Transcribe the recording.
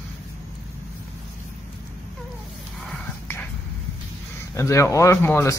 Okay. And they are all more or less